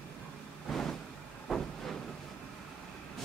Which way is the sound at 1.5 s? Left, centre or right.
Centre.